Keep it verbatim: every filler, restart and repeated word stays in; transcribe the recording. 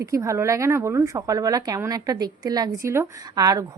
কি ভালো লাগে না বলুন? সকালবেলা কেমন একটা দেখতে লাগছিল। আর।